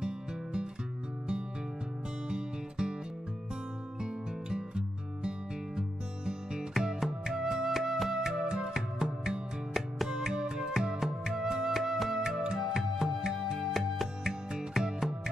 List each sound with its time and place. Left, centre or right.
0.0 s music: centre
2.2 s music: centre
4.0 s music: centre
8.1 s music: centre